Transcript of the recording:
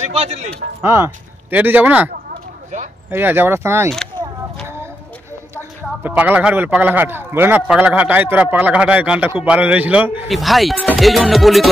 হ্যাঁ, তো এটি যাবো না, এই যাওয়ার রাস্তা নাই। তো পাগলাঘাট বলে, পাগলাঘাট বলে না, পাগলাঘাট আয় তোরা পাগলাঘাট আয়, গানটা খুব ভালো হয়েছিল। ভাই এই জন্য বলি।